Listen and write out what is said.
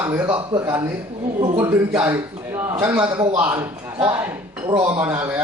เหนือก็เพื่อการนี้ ทุกคนดึงใจ ฉันมาแต่เมื่อวานเพราะรอมานานแล้ว